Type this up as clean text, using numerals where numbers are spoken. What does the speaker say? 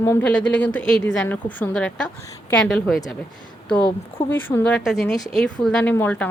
মোম ঢেলে দিলে কিন্তু এই ডিজাইনের খুব সুন্দর একটা ক্যান্ডেল হয়ে যাবে। তো খুবই সুন্দর একটা জিনিস এই ফুলদানি মোলটা।